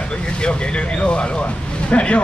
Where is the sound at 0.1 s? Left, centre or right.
Left.